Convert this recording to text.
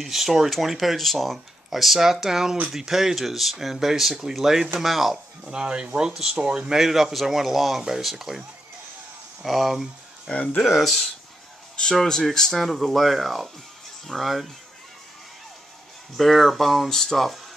Story 20 pages long. I sat down with the pages and basically laid them out. And I wrote the story, made it up as I went along, basically. And this shows the extent of the layout, right? Bare bones stuff.